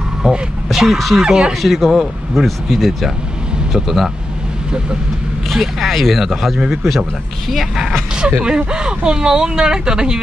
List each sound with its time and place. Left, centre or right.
0.2 s speech: centre
1.2 s speech: right
1.6 s speech: centre
5.5 s a man's voice: centre
8.5 s speech: right